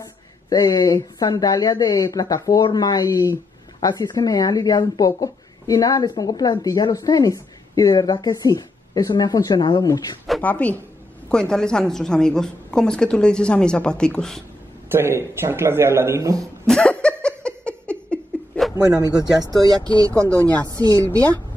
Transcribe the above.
sandalias de plataforma y así es que me he aliviado un poco. Y nada, les pongo plantilla a los tenis. Y de verdad que sí, eso me ha funcionado mucho. Papi, cuéntales a nuestros amigos, ¿cómo es que tú le dices a mis zapaticos? Chanclas de Aladino. Bueno, amigos, ya estoy aquí con doña Silvia.